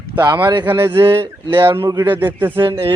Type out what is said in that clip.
তা আমার এখানে যে লেয়ার মুরগিটা দেখতেছেন, এই